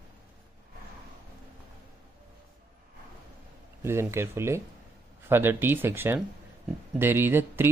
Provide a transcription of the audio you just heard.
Listen carefully. For the T section, there is a 3